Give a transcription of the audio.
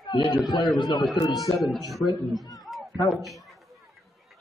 The injured player was number 37, Trenton Couch.